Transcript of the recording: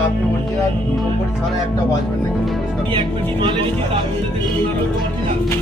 আপনি অরিজিনাল 2 নম্বরই ছাড়া একটা বাজবেন না কিন্তু। এক পেটি মাল এনেছি, তার মধ্যে।